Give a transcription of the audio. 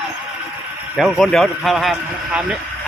เดี๋ยวคนเดี๋ยวพานี้